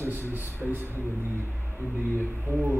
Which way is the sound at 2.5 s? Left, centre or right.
Right.